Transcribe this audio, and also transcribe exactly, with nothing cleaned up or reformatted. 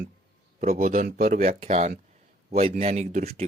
प्रबोधनपर व्याख्यान, वैज्ञानिक दृष्टी.